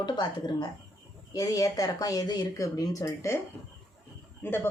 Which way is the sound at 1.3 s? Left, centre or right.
Left.